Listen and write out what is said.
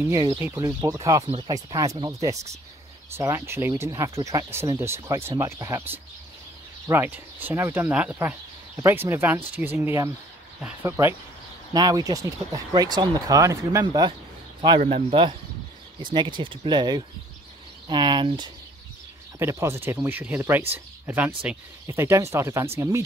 New, the people who bought the car from replaced the pads but not the discs. So actually we didn't have to retract the cylinders quite so much perhaps. Right, so now we've done that, the brakes have been advanced using the footbrake. Now we just need to put the brakes on the car, and if you remember, if I remember, it's negative to blue and a bit of positive, and we should hear the brakes advancing. If they don't start advancing immediately,